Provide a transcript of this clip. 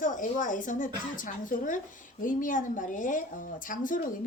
에와 에서는 두 장소를 의미하는 말에 장소를 의미.